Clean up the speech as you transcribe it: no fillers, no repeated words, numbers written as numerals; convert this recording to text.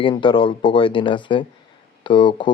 কিন্তু আর অল্প কয়েকদিন আছে, তো খুব।